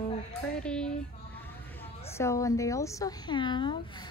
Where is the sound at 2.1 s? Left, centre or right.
Centre.